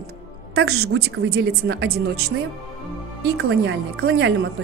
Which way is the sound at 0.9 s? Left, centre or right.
Right.